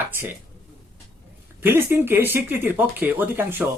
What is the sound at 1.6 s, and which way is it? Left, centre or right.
Speech, centre.